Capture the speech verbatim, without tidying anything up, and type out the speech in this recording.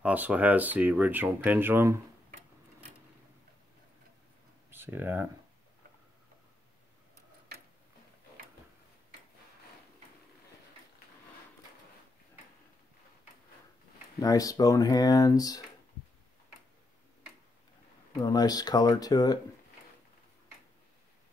Also has the original pendulum. See that? Nice bone hands. Real nice color to it.